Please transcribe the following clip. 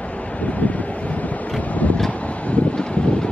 (no speech)